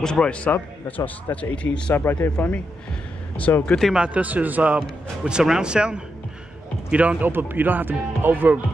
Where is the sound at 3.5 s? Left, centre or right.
Left.